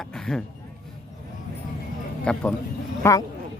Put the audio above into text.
ครับผมห้อง